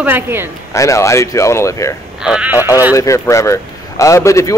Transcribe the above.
Go back in. I know, I do too. I want to live here. I want to live here forever. But if you